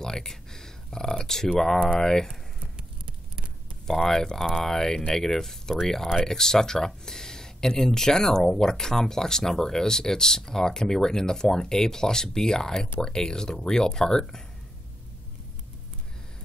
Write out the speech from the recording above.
Like 2i, 5i, negative 3i, etc. And in general, what a complex number is, it's can be written in the form a plus bi, where a is the real part,